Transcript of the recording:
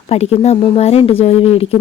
പഠിക്കുന്ന അമ്മമാരുണ്ട്, ജോലി മേടിക്കുന്ന.